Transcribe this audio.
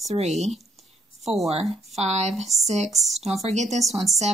3, 4, 5, 6. Don't forget this one, 7.